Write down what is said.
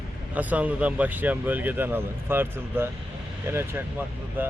Hasanlı'dan başlayan bölgeden alın. Fartıl'da, gene Çakmaklı'da,